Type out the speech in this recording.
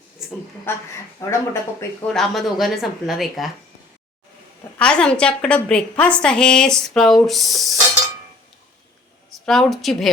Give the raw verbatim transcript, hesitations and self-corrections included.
संपला. एवढा मोठा पपई कोण आम्हा दोघांना संपणार आहे का? तर आज आमच्याकडं ब्रेकफास्ट आहे स्प्राउट्स, स्प्राउटची भेळ.